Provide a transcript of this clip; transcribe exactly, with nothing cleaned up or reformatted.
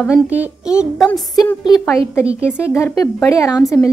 के एकदम सिंप्लीफाइड तरीके से घर पे बड़े आराम से मिल।